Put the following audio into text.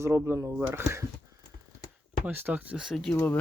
Зроблено вверх. Ось так це все діло.